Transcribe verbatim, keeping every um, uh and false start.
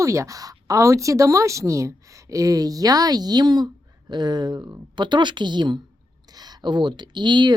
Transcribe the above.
А оці домашні е, я їм е, потрошки їм. Вот. І.